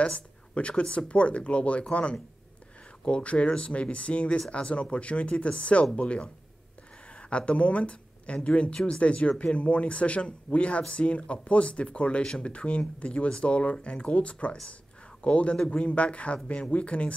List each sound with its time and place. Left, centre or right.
0.0 s speech: centre
15.9 s speech: left